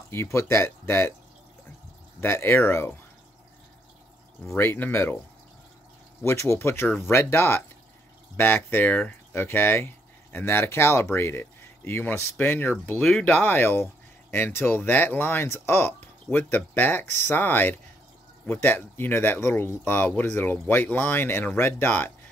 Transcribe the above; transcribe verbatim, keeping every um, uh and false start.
You put that, that, that arrow right in the middle, which will put your red dot back there, okay? And that'll calibrate it. You wanna spin your blue dial until that lines up with the back side with that, you know, that little, uh, what is it, a white line and a red dot.